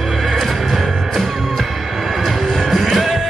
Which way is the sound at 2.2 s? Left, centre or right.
Centre.